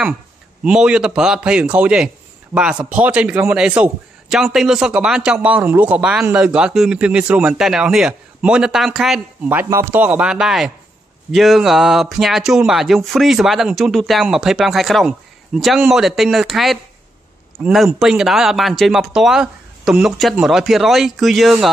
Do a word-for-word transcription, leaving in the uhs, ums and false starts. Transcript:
មកយកទៅប្រើអត់ភ័យរឿងខូចទេបាទ support ចេញពីក្រុមហ៊ុន ASUS ចង់ទិញលុយសុទ្ធក៏បានចង់បង់រំលោះក៏បាននៅ God គឺមានភាពងាយស្រួលមែនតើអ្នកនរគ្នាមកនៅតាមខេត្តមិនបាច់មកផ្ទាល់ក៏បានដែរយើងផ្ញើជូនបាទយើង free សេវាដឹកជញ្ជូនទូទាំងម្ភៃប្រាំខេត្តក្រុងអញ្ចឹងមកដែលទិញនៅខេត្តនៅភ្នំពេញក៏ដោយអត់បានអញ្ជើញមកផ្ទាល់ទំនុកចិត្តមួយរយភាគរយគឺយើង។